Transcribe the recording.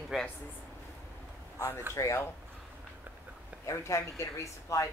Dresses on the trail. Every time you get a resupply.